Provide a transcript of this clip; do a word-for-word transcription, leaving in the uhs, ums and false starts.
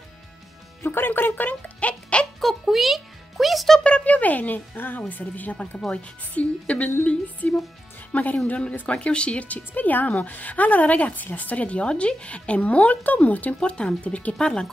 Ancora, ancora, ancora, ancora. Ecco qui, qui sto proprio bene. Ah, vuoi stare vicino a Pancaboy? Sì, è bellissimo. Magari un giorno riesco anche a uscirci, speriamo. Allora ragazzi, la storia di oggi è molto molto importante perché parla ancora